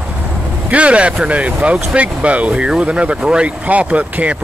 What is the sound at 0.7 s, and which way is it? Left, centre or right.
Speech, right.